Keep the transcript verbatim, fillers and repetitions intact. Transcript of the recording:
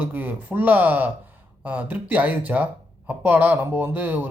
உங்களுக்கு ஃபுல்லாக திருப்தி ஆயிடுச்சா? அப்பாடா, நம்ம வந்து ஒரு.